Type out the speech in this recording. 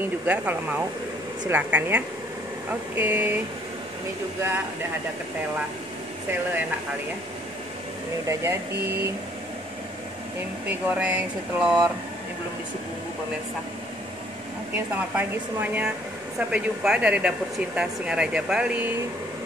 Juga kalau mau silakan ya. Oke, ini juga udah ada ketela sele, enak kali ya. Ini udah jadi tempe goreng si telur, ini belum diisi bumbu pemirsa. Oke, selamat pagi semuanya. Sampai jumpa dari Dapur Cinta Singaraja Bali.